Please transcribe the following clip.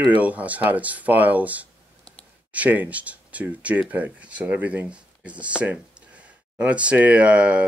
Has had its files changed to JPEG, so everything is the same. Now let's say